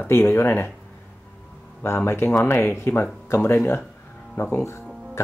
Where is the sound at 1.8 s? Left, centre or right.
Left.